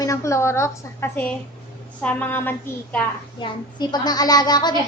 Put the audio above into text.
Ng Clorox kasi sa mga mantika. Yan. Sipag ng alaga ko, di